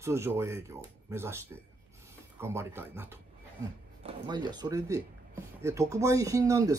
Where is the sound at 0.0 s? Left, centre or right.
Centre.